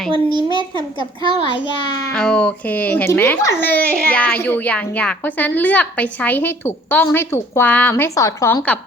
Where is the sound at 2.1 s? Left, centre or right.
Centre.